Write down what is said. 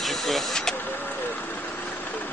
Dziękuję.